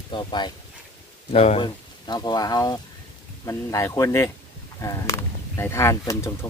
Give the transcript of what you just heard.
ຕໍ່ໄປ ໂດຍ ເບິ່ງເນາະ ເພາະວ່າເຮົາມັນຫຼາຍຄົນເດ້ ຫຼາຍທ່ານເພິ່ນສົມທົ